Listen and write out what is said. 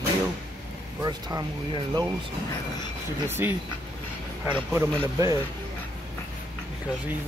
First time we here in Lowe's. As you can see, I had to put him in the bed because he's